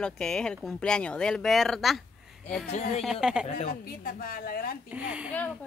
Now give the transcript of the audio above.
Lo que es el cumpleaños del, ¿verdad? Para la gran piñata.